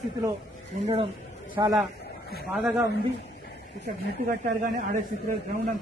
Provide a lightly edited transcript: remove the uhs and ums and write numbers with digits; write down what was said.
స్థితిలో ఉండడం చాలా బాధగా ఉంది. ఇక్కడ నెట్టు కట్టారు కానీ ఆడే స్థితిలో గ్రౌండ్.